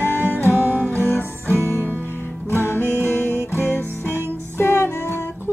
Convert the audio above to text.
Only seen Mommy kissing Santa.